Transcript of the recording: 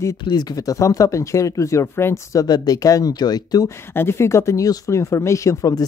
Did, please give it a thumbs up and share it with your friends so that they can enjoy it too. And if you got any useful information from this